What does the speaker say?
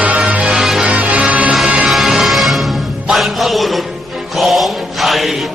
บรรพบุรุษของไทย